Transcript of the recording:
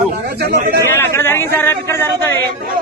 ఇవాళ అక్కడ జరిగింది సార్, రేపు ఇక్కడ జరుగుతుంది.